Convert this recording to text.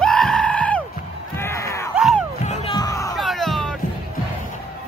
Go Dogs!